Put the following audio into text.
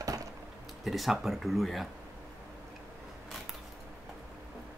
Jadi sabar dulu ya.